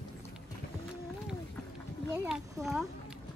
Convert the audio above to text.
Il y a quoi?